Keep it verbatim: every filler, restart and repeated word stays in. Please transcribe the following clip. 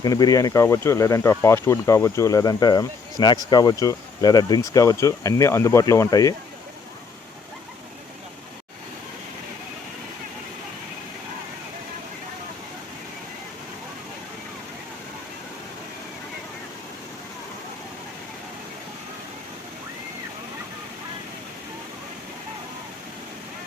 Chicken biryani కావచ్చు, లేదంటే fast food కావచ్చు, లేదంటే స్నాక్స్ కావచ్చు, లేదా డ్రింక్స్ కావచ్చు, అన్నీ అందుబాటులో ఉంటాయి.